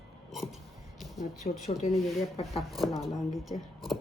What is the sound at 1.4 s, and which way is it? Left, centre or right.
Speech, left.